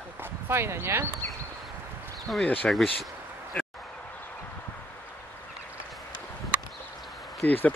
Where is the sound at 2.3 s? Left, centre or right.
Centre.